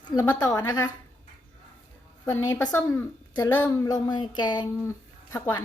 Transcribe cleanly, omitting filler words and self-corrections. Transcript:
เรามาต่อนะคะ วันนี้ป้าส้มจะเริ่มลงมือแกงผักหวาน